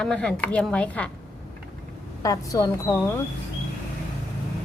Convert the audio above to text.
มาหั่นเตรียมไว้ค่ะ ตัดส่วนของ